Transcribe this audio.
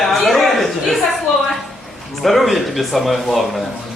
Здоровья тебе. Тихо слово. Здоровья тебе самое главное.